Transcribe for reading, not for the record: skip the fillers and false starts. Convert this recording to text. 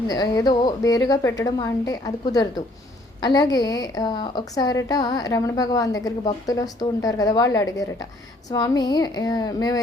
ఏదో వేరుగా పెట్టడం అంటే అది కుదరదు. అలాగే ఒకసారట రమణ భగవాన్ దగ్గరికి భక్తులు వస్తూ ఉంటారు కదా, వాళ్ళు అడిగారట, స్వామి మేము